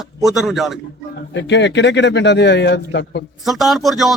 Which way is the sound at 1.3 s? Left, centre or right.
Left.